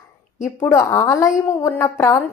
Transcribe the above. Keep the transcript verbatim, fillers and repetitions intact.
ఇప్పుడు ఆలయము ఉన్న ప్రాంతం.